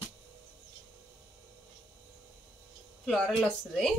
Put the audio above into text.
Floral వస్తుంది.